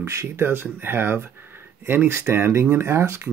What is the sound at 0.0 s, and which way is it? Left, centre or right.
Speech, right.